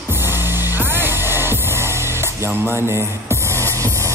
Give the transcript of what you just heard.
Young Money.